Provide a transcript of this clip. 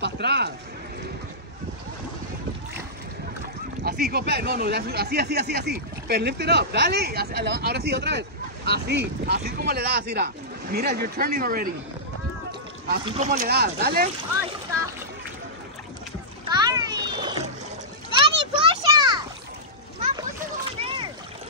Para atrás. Así, go back. No, no, así, así, así, así. Pero lift it up. Dale. Así, ahora sí, otra vez. Así, así como le das, mira. Mira, you're turning already. Así como le das. Dale. Oh, stop. Sorry. Daddy, push up. Mom, push it over there.